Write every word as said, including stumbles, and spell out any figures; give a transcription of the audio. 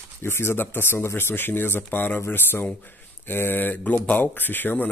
Eu fiz a adaptação da versão chinesa para a versão é, global, que se chama, né?